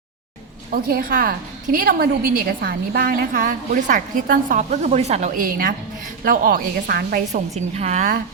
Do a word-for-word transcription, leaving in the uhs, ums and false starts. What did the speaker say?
โอเคค่ะ ทีนี้เรามาดูบิลเอกสารนี้บ้างนะคะ บริษัทคริสตัลซอฟก็คือบริษัทเราเองนะ เราออกเอกสารใบส่งสินค้า